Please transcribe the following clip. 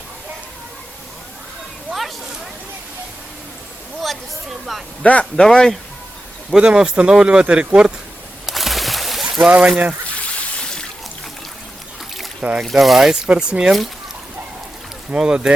Можна? Воду стрибати. Да, давай. Будемо встановлювати рекорд з плавання. Так, давай, спортсмен. Молодець.